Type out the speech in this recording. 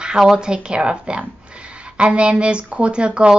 I will take care of them. And then there's Cortical.